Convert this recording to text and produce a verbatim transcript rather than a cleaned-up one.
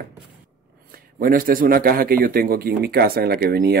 Bueno, esta es una caja que yo tengo aquí en mi casa en la que venía.